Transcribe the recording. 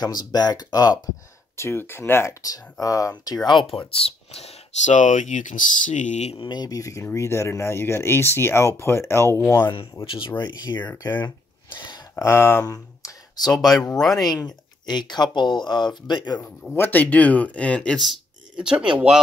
Comes back up to connect to your outputs. So you can see, maybe if you can read that or not, you got AC output L1, which is right here, okay? So by running a couple of, what they do, and it took me a while.